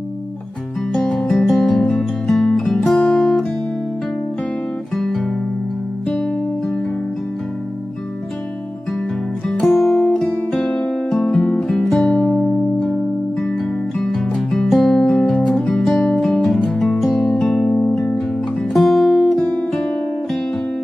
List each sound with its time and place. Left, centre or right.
0.9 s music: centre
3.0 s music: centre
4.9 s guitar: centre
9.5 s music: centre
19.4 s music: centre